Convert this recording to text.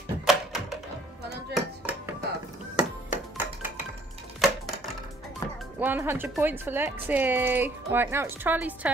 100 up. 100 points for Lexi. Right, now it's Charlie's turn.